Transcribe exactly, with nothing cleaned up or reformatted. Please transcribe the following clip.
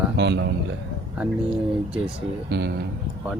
అవునవునులే. అన్నీ ఇది చేసి ఉమ్. వాడు.